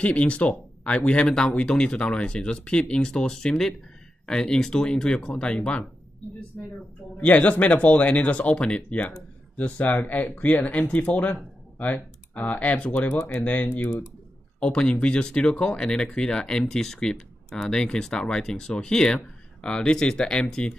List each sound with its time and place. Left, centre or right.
0.0 s speech: left
7.2 s speech: left
14.6 s speech: left